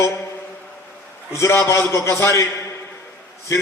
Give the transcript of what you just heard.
హుజురాబాద్కు ఒక్కసారి.